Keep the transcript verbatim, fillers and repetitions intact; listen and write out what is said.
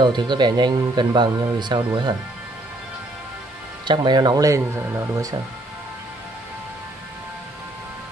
Đầu thì có vẻ nhanh gần bằng nhưng vì sao đuối hẳn. Chắc máy nó nóng lên rồi nó đuối sao.